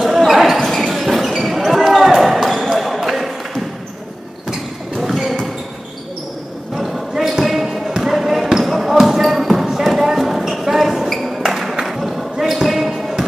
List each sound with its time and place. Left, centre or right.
0.0 s basketball bounce: centre
4.5 s a sound: centre
6.8 s basketball bounce: centre